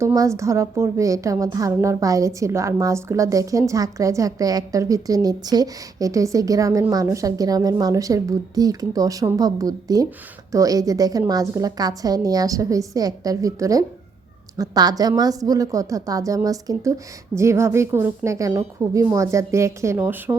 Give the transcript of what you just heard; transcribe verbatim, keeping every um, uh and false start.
মাছ ধরা পড়বে এটা আমার ধারণার বাইরে ছিল। আর মাছগুলো দেখেন ঝাঁকড়ায় ঝাঁকড়ায় একটার ভিতরে নিচ্ছে। এটা হচ্ছে গ্রামের মানুষ, আর গ্রামের মানুষের বুদ্ধি কিন্তু অসম্ভব বুদ্ধি। তো এই যে দেখেন মাছগুলো কাছায় নিয়ে আসা হয়েছে একটার ভিতরে। তাজা মাছ বলে কথা, তাজা মাছ কিন্তু যেভাবেই করুক না কেন খুবই মজা। দেখেন অসম্ভব।